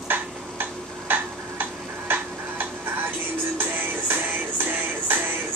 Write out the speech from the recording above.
I came to dance, dance, dance, dance.